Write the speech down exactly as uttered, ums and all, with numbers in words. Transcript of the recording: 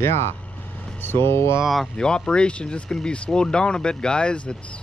Yeah. So uh, the operation's just gonna be slowed down a bit, guys. It's